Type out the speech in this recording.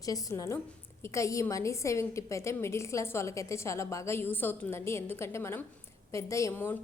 చేస్తున్నాను. ఇక ఈ money saving tip అయితే మిడిల్ క్లాస్ వాళ్ళకైతే చాలా బాగా యూస్ అవుతుందండి. ఎందుకంటే మనం పెద్ద అమౌంట్.